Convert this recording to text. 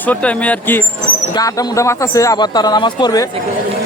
টাইমে আর কি আড্ডা মুড্ডা মারতাছে, আবার তারা নামাজ পড়বে।